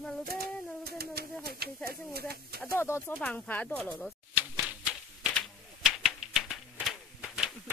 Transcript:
Nal de, nal de, nal de, hoi thei thei zing de. A do do chu vang pha, a do lo lo.